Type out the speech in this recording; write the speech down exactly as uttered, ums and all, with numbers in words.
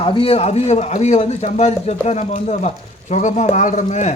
அவிய அவிய அவிய வந்து சம்பாதிச்சது தான் நம்ம வந்து சுகமாக வாழ்கிறோமே.